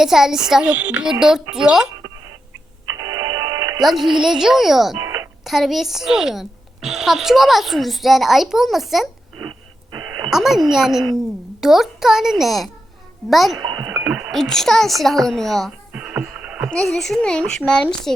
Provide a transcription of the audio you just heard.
Yeterli silah yok diyor, 4 diyor. Lan hileci oyun. Terbiyesiz oyun. PUBG Mobile sunucusu yani, ayıp olmasın. Ama yani 4 tane ne? Ben 3 tane silahlanıyor. Neyse, şu neymiş? Mermi.